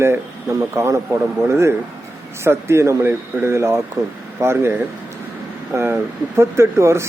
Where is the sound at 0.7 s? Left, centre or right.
Right.